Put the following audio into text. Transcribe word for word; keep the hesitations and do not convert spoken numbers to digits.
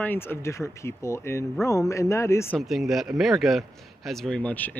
Kinds of different people in Rome, and that is something that America has very much.